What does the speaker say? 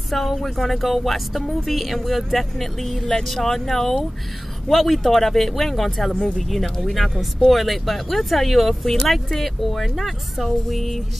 So we're gonna go watch the movie and we'll definitely let y'all know what we thought of it. We ain't gonna tell a movie, you know, we're not gonna spoil it, but we'll tell you if we liked it or not. So we